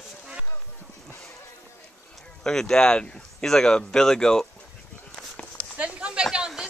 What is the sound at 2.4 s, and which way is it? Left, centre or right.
Speech, centre.